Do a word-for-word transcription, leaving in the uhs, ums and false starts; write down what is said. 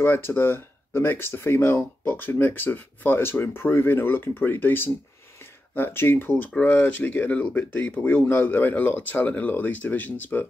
To add to the, the mix, the female boxing mix of fighters who are improving, who are looking pretty decent. That gene pool's gradually getting a little bit deeper. We all know there ain't a lot of talent in a lot of these divisions, but